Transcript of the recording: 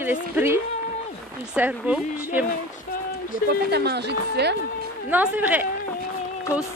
L'esprit, le cerveau. Je filme. Il a pas fait à manger tout seul? Non, c'est vrai. Cause.